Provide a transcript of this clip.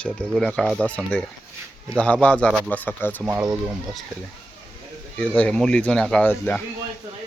ते जुन्या काळात असं ते. इथं हा बाजार आपला सकाळचं माळवं घेऊन बसलेले. इथं हे मुली जुन्या काळातल्या.